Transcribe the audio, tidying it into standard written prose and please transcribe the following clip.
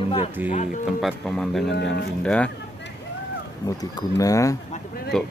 Menjadi tempat pemandangan yang indah, multiguna untuk